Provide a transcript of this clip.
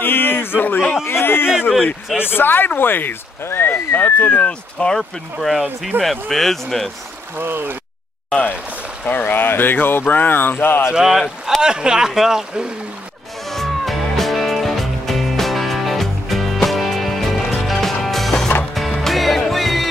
Easily, easily. Sideways. Yeah, that's one of those tarpon browns. He meant business. Holy nice. All right. Big hole brown. God, dude.